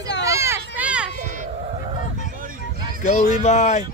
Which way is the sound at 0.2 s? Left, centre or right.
Centre.